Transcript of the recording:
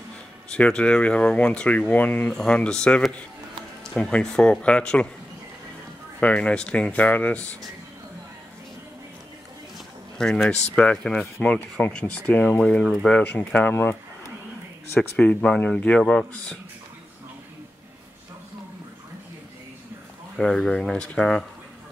So here today we have our 131 Honda Civic, 1.4 petrol. Very nice clean car this. Very nice spec in it, multifunction steering wheel, reversing camera, 6-speed manual gearbox. Very, very nice car.